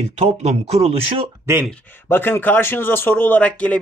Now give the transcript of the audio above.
Toplum kuruluşu denir. Bakın karşınıza soru olarak gelebilir.